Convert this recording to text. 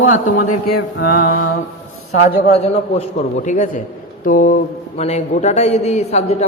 আর তোমাদেরকে সাহায্য করার জন্য পোস্ট করব, ঠিক আছে? তো মানে গোটাটাই যদি সাবজেক্টটা।